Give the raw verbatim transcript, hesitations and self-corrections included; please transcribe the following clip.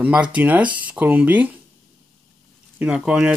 Martinez z Kolumbii. I na koniec.